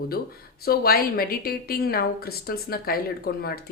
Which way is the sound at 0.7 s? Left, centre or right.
Left.